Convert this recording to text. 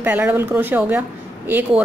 पहला double crochet हो गया, एक और।